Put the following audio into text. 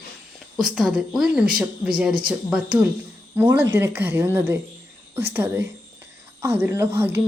ഉസ്താദ് ഒരു നിമിഷം വിചാരിച്ചു, ബത്തൂൽ മോളെന്തിനാ കരയുന്നത്? ഉസ്താദ്, അതിനുള്ള ഭാഗ്യം.